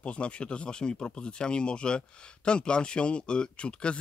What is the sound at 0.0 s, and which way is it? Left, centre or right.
Speech, left.